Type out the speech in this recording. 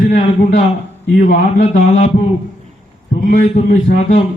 అనుకుంటా ఈ వార్డులో దాదాపు 99%